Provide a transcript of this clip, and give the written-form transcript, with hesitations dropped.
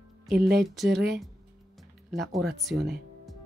E leggere la orazione.